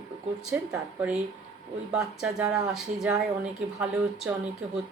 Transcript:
করছেন। তারপরে ওই বাচ্চা যারা আসে যায়, অনেকে ভালো হচ্ছে, অনেকে।